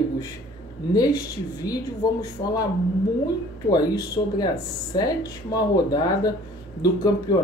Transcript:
Neste vídeo vamos falar muito aí sobre a sétima rodada do campeonato.